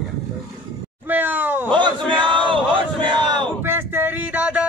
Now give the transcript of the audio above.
में आओ, होश में आओ, होश में आओ। भूपेश तेरी दादा।